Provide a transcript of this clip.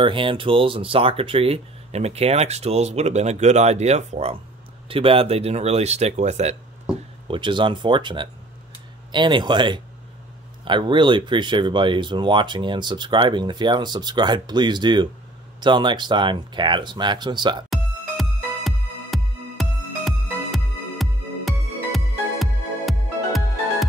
Hand tools and socketry and mechanics tools would have been a good idea for them. Too bad they didn't really stick with it, which is unfortunate. Anyway, I really appreciate everybody who's been watching and subscribing. And if you haven't subscribed, please do. Till next time, Catus Maximus out.